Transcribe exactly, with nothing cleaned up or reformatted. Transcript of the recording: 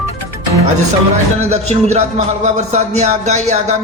આજે સૌરાષ્ટ્ર અને દક્ષિણ ગુજરાતમાં હળવા વરસાદની આગાહી. આગામી.